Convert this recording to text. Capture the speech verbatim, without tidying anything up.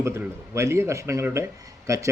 രൂപത്തിലുള്ളത്. വലിയ കഷ്ണങ്ങളുടെ കച്ച.